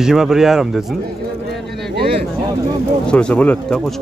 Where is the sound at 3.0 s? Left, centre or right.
Centre.